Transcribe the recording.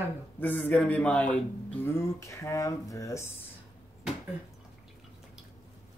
This is gonna be my blue canvas.